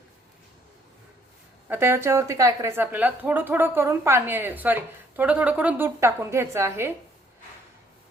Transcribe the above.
आता याच्यावरती काय करायचं आपल्याला, थोडं थोडं करून पाणी, सॉरी, थोडं थोडं करून दूध टाकून घ्यायचं आहे.